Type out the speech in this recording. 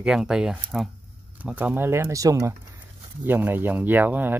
Gan tì à không mà có mấy lé nó sung mà. Dòng này dòng dao.